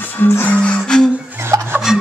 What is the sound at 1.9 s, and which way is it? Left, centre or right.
Filing, centre.